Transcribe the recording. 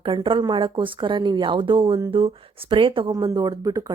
Control ಮಾಡೋಕ್ಕೋಸ್ಕರ ನೀವು ಯಾವುದೋ ಒಂದು ಸ್ಪ್ರೇ ತೊಗೊಂಬಂದು ಹೊಡೆದ್ಬಿಟ್ಟು.